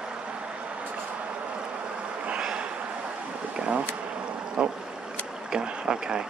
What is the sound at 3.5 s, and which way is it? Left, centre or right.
Bee, right.